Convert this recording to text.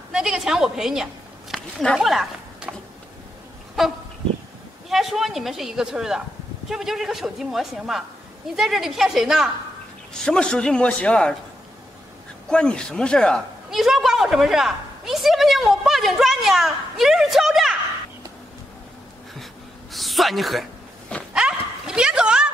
那这个钱我赔你，拿过来。哼，你还说你们是一个村的，这不就是个手机模型吗？你在这里骗谁呢？什么手机模型啊？关你什么事啊？你说关我什么事？你信不信我报警抓你啊？你这是敲诈！算你狠！哎，你别走啊！